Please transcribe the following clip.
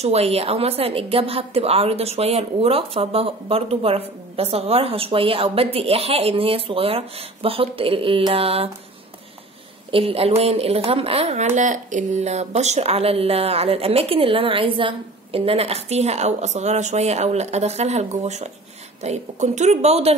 شوية، أو مثلا الجبهة بتبقى عريضة شوية القوره، فبرضو بصغرها شوية أو بدي ايحاء ان هي صغيرة. بحط الألوان الغامقه على البشر، على الأماكن اللي أنا عايزه ان أنا اخفيها أو اصغرها شوية أو ادخلها لجوه شوية. طيب ال contour ال powder.